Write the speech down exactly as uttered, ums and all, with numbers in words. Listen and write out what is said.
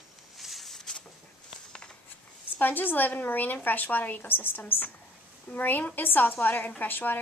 Sponges live in marine and freshwater ecosystems. Marine is saltwater and freshwater